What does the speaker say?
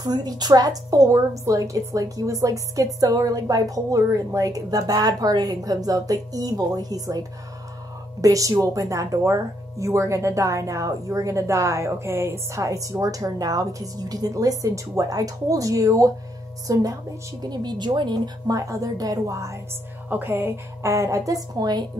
Completely transforms, like it's like he was like schizo or like bipolar, and like the bad part of him comes out, the evil, and he's like, bitch, you opened that door, you are gonna die now, you are gonna die, okay? It's time, it's your turn now because you didn't listen to what I told you. So now, bitch, you're gonna be joining my other dead wives, okay? And at this point,